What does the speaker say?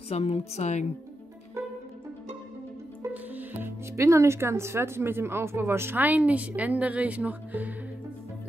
Sammlung zeigen. Ich bin noch nicht ganz fertig mit dem Aufbau. Wahrscheinlich ändere ich noch.